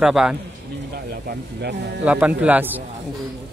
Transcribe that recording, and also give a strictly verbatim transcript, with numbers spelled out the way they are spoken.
Berapaan? Ini minta delapan belas. delapan belas.